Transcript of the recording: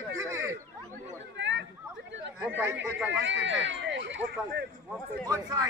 Both side, both side. Both side. One step back. Both side.